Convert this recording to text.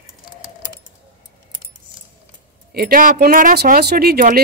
এটা আপনারা সরাসরি জলে